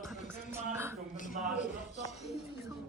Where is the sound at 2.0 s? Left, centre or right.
Centre.